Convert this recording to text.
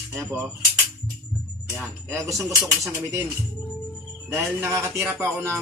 Ayan po. Ayan. Kaya gustong gusto ko po siyang gamitin. Dahil nakakatira po ako ng